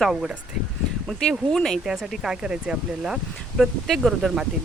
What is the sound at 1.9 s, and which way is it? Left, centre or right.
Speech, centre.